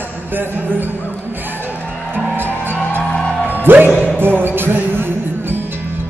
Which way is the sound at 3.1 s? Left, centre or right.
Left.